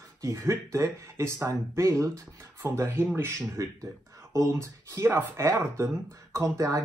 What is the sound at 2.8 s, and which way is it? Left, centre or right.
Speech, right.